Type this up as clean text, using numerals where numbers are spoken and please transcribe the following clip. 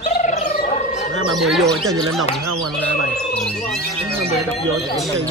30 vô cho như lên đồng không anh bày. Đập vô chạy.